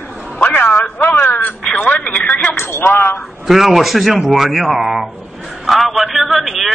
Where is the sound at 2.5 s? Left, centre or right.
Left.